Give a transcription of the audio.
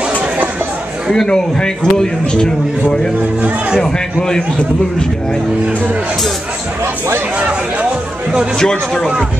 We got an old Hank Williams tune for you. You know, Hank Williams, the blues guy. George Thorogood.